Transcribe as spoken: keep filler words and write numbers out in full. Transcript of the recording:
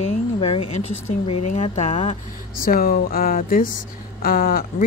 Very interesting reading at that. So uh, this uh,